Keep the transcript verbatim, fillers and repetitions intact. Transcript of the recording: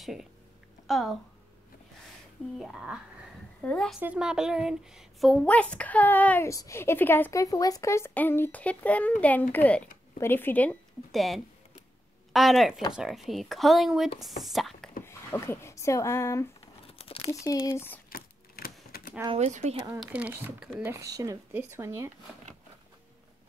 Two. Oh. Yeah. This is my balloon for West Coast. If you guys go for West Coast and you tip them, then good. But if you didn't, then I don't feel sorry for you. Collingwood suck. Okay, so, um, this is... I wish we haven't finished the collection of this one yet.